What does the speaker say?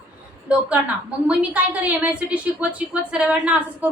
लोकांना. मग मग मी काय करेन, MSCT शिकवत शिकवत सर्वांना असंच करून.